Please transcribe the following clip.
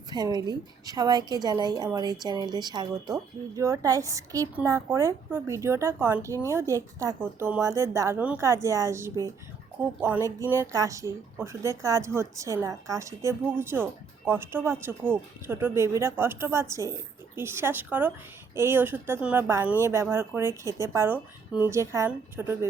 Family, সবাইকে জানাই আমার এই চ্যানেলে স্বাগত। ভিডিওটা স্কিপ না করে পুরো ভিডিওটা কন্টিনিউ দেখতে থাকো, তোমাদের দারুণ কাজে আসবে। খুব অনেক দিনের কাশি, ওষুধে কাজ হচ্ছে না, কাশিতে ভুগছো, কষ্ট পাচ্ছ খুব, ছোট বেবিরা কষ্ট পাচ্ছে, বিশ্বাস করো এই ওষুধটা তোমরা বানিয়ে ব্যবহার করে খেতে পারো, নিজে খান, ছোটো।